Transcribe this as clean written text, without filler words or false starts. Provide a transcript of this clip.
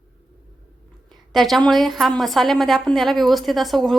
त्याच्यामुळे हा मसाल्यामध्ये आपण याला व्यवस्थित असं घोळून.